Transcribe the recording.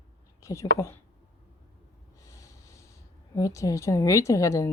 이렇게 해주고, 웨이트, 저는 웨이트를 해야 되는데.